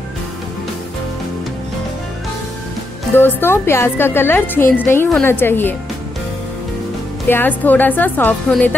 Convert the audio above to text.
दोस्तों, प्याज का कलर चेंज नहीं होना चाहिए। प्याज थोड़ा सा सॉफ्ट होने तक।